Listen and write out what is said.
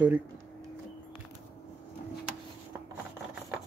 Sorry.